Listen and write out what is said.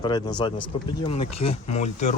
Передні, задні склопідйомники, мультируль.